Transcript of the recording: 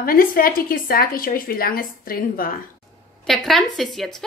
Wenn es fertig ist, sage ich euch, wie lange es drin war. Der Kranz ist jetzt